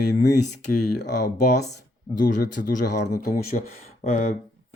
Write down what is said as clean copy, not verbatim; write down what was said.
Низький бас. Це дуже гарно, тому що.